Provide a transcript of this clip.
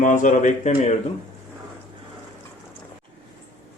Manzara beklemiyordum.